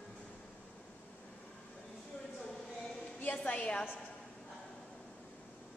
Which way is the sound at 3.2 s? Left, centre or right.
Left.